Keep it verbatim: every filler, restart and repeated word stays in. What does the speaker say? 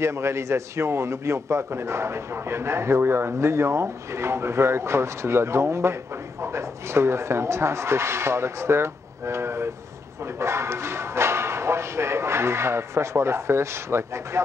Réalisation, n'oublions pas qu'on est dans la région lyonnaise. Here we are in Lyon, very close to La Dombes. So we have fantastic products there. Euh, qui sont des poissons d'eau douce, vous avez des brochets. We have freshwater fish like.